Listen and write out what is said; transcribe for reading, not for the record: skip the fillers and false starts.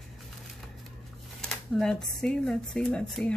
Let's see, let's see, let's see.